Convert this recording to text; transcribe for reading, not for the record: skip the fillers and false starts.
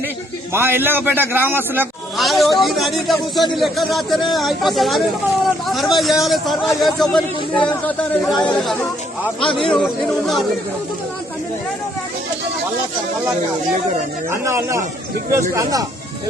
మా ఎల్లగపేట గ్రామస్తులకు ఈ నడిట కూర్చొని లెక్కలు రాస్తేనే అయిపోతుంది. కానీ సర్వే చేయాలి, సర్వే చేసి ఒకరికి ఉంది ఏం కథ అనేది రాయాలి. కానీ నేను ఉన్నాను. అన్న రిక్వెస్ట్ అన్న.